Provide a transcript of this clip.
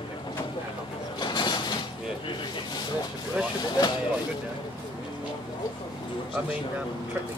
Yeah. That should be quite good now. I mean,